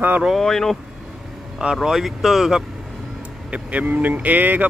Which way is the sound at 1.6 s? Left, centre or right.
Centre.